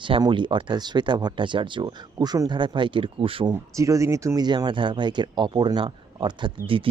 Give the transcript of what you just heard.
শ্যামলী অর্থাৎ শ্বেতা ভট্টাচার্য, কুসুম ধারাবাহিকের কুসুম, চিরদিনই তুমি যে আমার ধারাবাহিকের অপর্ণা অর্থাৎ দিতি।